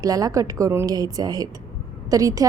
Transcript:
आपल्याला कट करून घ्यायचे आहेत. तर इथे.